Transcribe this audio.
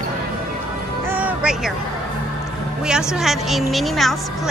Right here. We also have a Minnie Mouse.